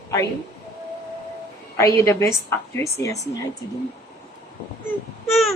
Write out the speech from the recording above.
Are you? Are you the best actress? Yes, say hi to them.